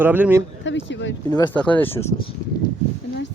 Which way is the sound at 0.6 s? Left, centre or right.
Left.